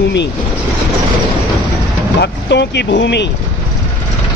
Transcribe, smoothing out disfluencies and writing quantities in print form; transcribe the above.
भूमि, भक्तों की भूमि।